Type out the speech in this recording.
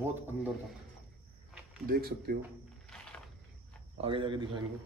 बहुत अंदर तक देख सकते हो, आगे जाके दिखाएंगे।